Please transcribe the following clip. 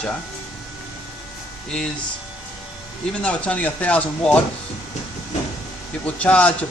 Is, even though it's only 1,000 watts, it will charge a